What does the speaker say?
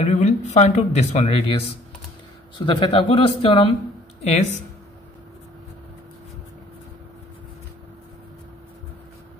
And we will find out this one radius. So the Pythagoras theorem is